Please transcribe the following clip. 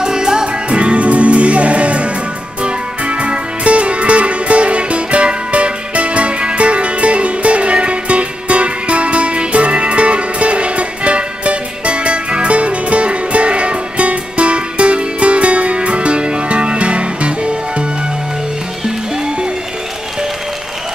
Love, ooh, yeah.